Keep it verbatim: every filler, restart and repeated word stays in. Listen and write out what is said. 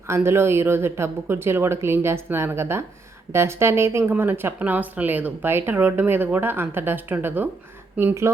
అందులో ఈరోజు టబ్బు కుర్చీలు కూడా క్లీన్ చేస్తున్నాను కదా. డస్ట్ అనేది ఇంకా మనం చెప్పనవసరం లేదు. బయట రోడ్డు మీద కూడా అంత డస్ట్ ఉండదు. ఇంట్లో.